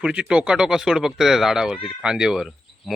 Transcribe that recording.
पुढची टोका टोका सोड फक्त त्या झाडावरती, फांदीवर.